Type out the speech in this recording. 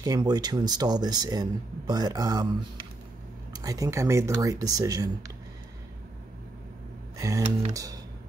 Game Boy to install this in, but I think I made the right decision. And